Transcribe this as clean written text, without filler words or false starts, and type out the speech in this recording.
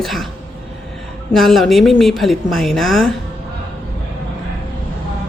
ค่ะ งานเหล่านี้ไม่มีผลิตใหม่นะ